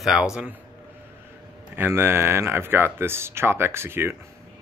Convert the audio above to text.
1,000. And then I've got this chop execute.